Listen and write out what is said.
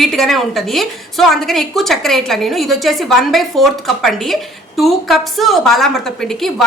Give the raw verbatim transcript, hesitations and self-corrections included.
స్వీట్గానే ఉంటుంది. సో అందుకని ఎక్కువ చక్కెర వేయట్లా నేను. ఇది వచ్చేసి one by fourth cup అండి. టూ కప్స్ బాలామృత పిండికి.